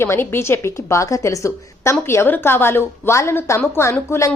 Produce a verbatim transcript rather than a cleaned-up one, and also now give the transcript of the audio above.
అని బీజేపీకి బాగా తెలుసు. తమకు ఎవరు కావాలో వాళ్లను తమకు అనుకూలంగా.